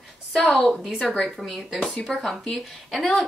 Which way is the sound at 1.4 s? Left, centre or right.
Centre.